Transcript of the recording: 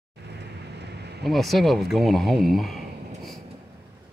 Well, I said I was going home.